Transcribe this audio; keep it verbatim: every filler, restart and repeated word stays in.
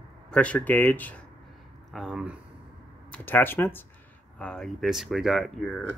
Pressure gauge um, attachments. Uh, you basically got your